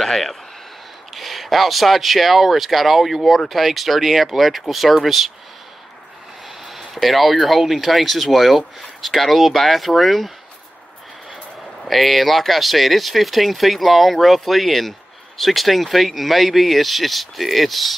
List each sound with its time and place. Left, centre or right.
1.1 s speech: centre
7.0 s speech: centre
11.8 s speech: centre